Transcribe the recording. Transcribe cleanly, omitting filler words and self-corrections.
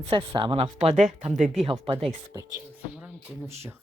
Принцеса, вона впаде, там, де біга, впаде і спить. Ранку, ну що,